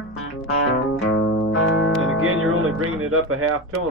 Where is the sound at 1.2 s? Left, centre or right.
Left.